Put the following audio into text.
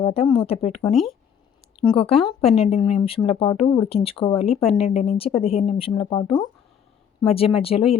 తర్వాత మూత పెట్టుకొని ఇంకొక 12 నిమిషంల పాటు ఉడికించుకోవాలి. 12 నుంచి 15 నిమిషంల పాటు మధ్య మధ్యలో.